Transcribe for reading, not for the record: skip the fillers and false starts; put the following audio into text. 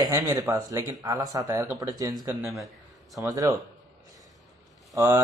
हैं मेरे पास, लेकिन आलस आता है यार कपड़े चेंज करने में, समझ रहे हो। और।